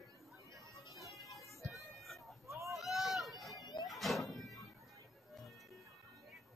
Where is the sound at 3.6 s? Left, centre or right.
Left.